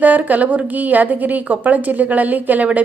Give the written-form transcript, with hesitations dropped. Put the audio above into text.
ಕಲಬುರಗಿ, ಯಾದಗಿರಿ, ಕೊಪ್ಪಳ ಜಿಲ್ಲೆಗಳಲ್ಲಿ ಕೆಲವೆಡೆ.